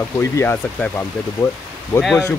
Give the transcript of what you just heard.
कोई भी आ सकता है फार्म पे। तो बहुत बहुत बहुत।